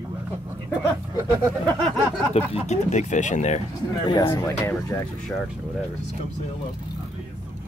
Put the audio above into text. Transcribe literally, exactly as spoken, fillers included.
The, you get the big fish in there. They got some like hammerjacks or sharks or whatever. Just come say hello.